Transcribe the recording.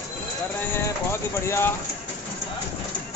कर रहे हैं, बहुत ही बढ़िया।